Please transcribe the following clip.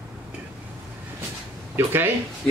You okay?